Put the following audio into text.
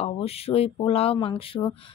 অবশ্যই পোলাও, মাংস।